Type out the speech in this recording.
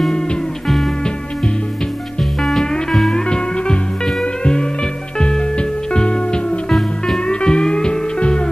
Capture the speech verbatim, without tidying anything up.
(no speech)